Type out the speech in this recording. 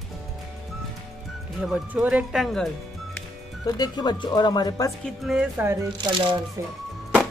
ये बच्चों रेक्टेंगल। तो देखिए बच्चों, और हमारे पास कितने सारे कलर्स हैं।